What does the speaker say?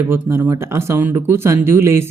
అయిపోతుంది అనమాట. ఆ సౌండ్కు సంజు లేచి.